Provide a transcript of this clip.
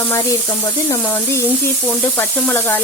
மாதிரி இருக்கும்போது நம்ம வந்து இஞ்சி பூண்டு பச்சை மிளகாய்.